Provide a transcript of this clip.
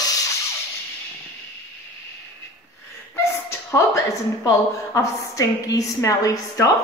This tub isn't full of stinky, smelly stuff.